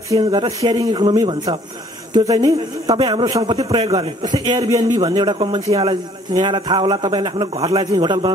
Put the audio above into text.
Change गरेर sharing economy भन्छ। त्यो चाहिँ नि तपाईँ हाम्रो सम्पत्ति प्रयोग गर्ने। जस्तै एयरबिएनबी भन्ने एउटा कम्पनी यहाँलाई थाहा होला, तपाईँले आफ्नो घरलाई चाहिँ होटल बनाउनु।